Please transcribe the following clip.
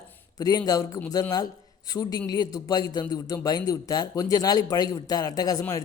பிரியங்காவிற்கு முதல் நாள் ஷூட்டிங்லேயே துப்பாக்கி தந்து விட்டோம், பயந்து விட்டார். கொஞ்ச நாளை பழகி விட்டார். அட்டகாசமாக.